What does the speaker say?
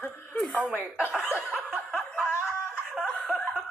Oh my.